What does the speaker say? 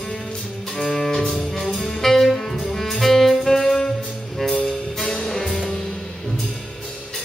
(no speech)